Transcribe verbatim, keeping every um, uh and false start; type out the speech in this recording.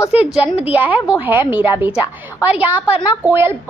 उसे जन्म दिया है वो है मेरा बेटा। और यहाँ पर ना कोयल।